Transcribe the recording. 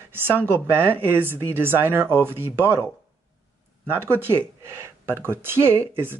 Saint-Gobain is the designer of the bottle, not Gaultier. But Gaultier is the